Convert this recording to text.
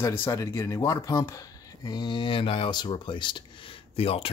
I decided to get a new water pump, and I also replaced the alternator.